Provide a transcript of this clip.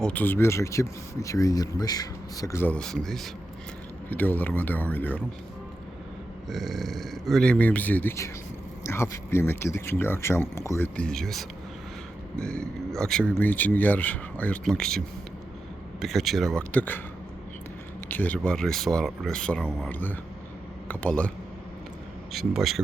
31 Ekim 2025 Sakız Adası'ndayız. Videolarıma devam ediyorum. Öğle yemeğimizi yedik. Hafif bir yemek yedik çünkü akşam kuvvetli yiyeceğiz. Akşam yemeği için yer ayırtmak için birkaç yere baktık. Kehribar restoran vardı. Kapalı. Şimdi başka